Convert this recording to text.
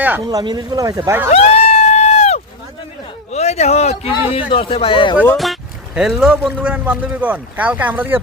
শুনলাম ইলিশ বলে পাইছে ভাই। ওই দেখো কি জিনিস ধরছে ভাই। ও হ্যালো বন্ধুগণ, বান্ধবীগণ, কালকে আমরা দিকে।